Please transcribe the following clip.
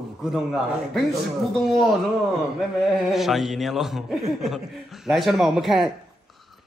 古董啊，真是古董哦，是吧，妹妹。上一年了。来，兄弟们，我们看。